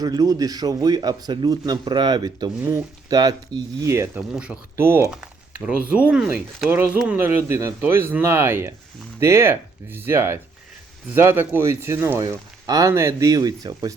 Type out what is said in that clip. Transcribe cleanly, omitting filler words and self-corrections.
Люди, що ви абсолютно праві, тому так і є. Тому що хто розумний, хто розумна людина, той знає, де взяти за такою ціною, а не дивиться.